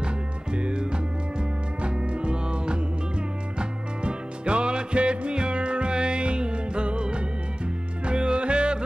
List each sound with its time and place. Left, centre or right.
0.0 s music: right